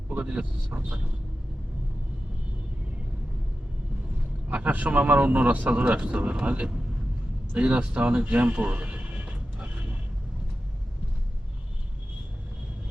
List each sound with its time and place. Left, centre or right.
0.2 s speech: right
4.4 s speech: right